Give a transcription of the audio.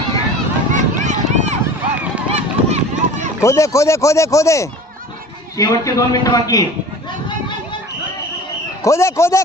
खोदे खोदे खोदे खोदे. शेवटचे 2 मिनिटं बाकी आहे. खोदे खोदे.